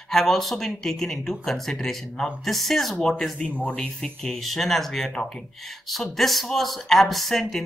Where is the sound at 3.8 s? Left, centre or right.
Centre.